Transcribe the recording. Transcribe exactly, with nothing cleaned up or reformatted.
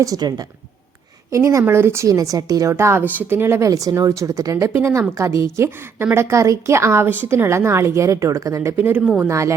വെച്ചിട്ടുണ്ട്. ഇനി നമ്മളൊരു ചീനച്ചട്ടിയിലോട്ട് ആവശ്യത്തിനുള്ള വെളിച്ചെണ്ണ ഒഴിച്ചു കൊടുത്തിട്ടുണ്ട്. പിന്നെ നമുക്കതിലേക്ക് നമ്മുടെ കറിക്ക് ആവശ്യത്തിനുള്ള നാളികേരം ഇട്ട് കൊടുക്കുന്നുണ്ട്. പിന്നെ ഒരു മൂന്നാല്.